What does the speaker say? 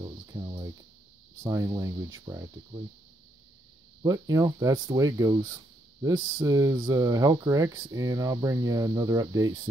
It was kind of like sign language practically. But, you know, that's the way it goes. This is Helkerex, and I'll bring you another update soon.